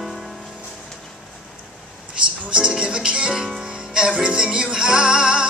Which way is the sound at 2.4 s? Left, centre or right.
Right.